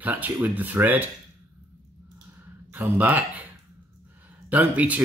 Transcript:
Catch it with the thread. Come back. Don't be too